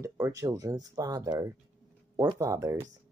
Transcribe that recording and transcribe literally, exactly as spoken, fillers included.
Or children's father or fathers.